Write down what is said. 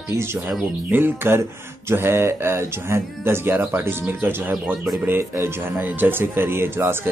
जो है वो मिलकर जो है 10-11 पार्टीज मिलकर जो है बहुत बड़े बड़े जो है ना जलसे करिए, इजलास।